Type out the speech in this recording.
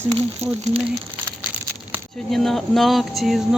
Візьму одне. Сьогодні на акції знову.